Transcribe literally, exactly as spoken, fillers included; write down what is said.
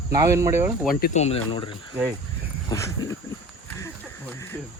ನಾವೇನು ಮಾಡೇವ, ಒಂಟಿ ತೊಗೊಂಬಂದೇವು ನೋಡ್ರಿ. ಏಯ್.